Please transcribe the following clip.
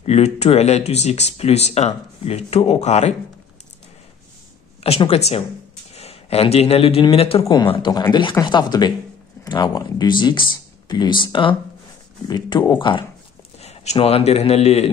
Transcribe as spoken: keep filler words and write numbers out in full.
Le tout على deux x plus un le tout au carré اشنو كتساوي؟ عندي هنا le dénominateur commun، donc عندي الحق نحتفظ به، ها هو deux x plus un le tout au carré. شنو غندير هنا؟ اللي.